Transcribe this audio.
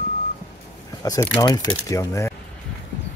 That says 9.50 on there.